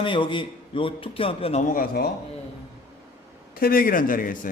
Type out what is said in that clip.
다음에 여기 요 툭 튀어나온 뼈 넘어가서 태백이라는 자리가 있어요.